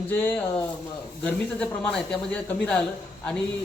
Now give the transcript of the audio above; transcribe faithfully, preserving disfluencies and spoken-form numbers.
म्हणजे अ, म- गरमीचं जे प्रमाण आहे त्यामध्ये कमी राहिलं आणि.